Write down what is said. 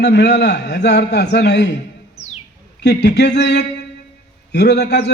मिळाला याचा अर्थ असा नाही की टीकेचं एक विरोधकाचं.